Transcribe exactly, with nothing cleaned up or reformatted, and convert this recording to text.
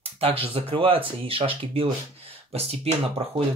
Также закрываются, и шашки белых постепенно проходят.